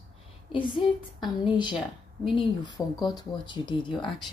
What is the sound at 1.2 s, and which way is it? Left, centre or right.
Speech, centre.